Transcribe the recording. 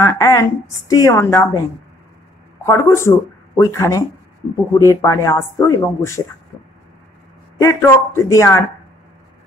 And stay on the bank. খরগোশও ওইখানে পুকুরের পাড়ে আসতো এবং বসে থাকতো। They talked their